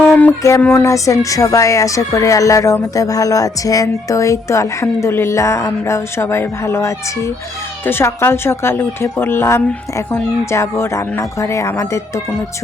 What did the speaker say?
কেমন আছেন সবাই? আশা করি আল্লাহর রহমতে ভালো আছেন। তো এই তো আলহামদুলিল্লাহ আমরাও সবাই ভালো আছি। তো সকাল সকাল উঠে পড়লাম, এখন যাব রান্নাঘরে। আমাদের তো কোনো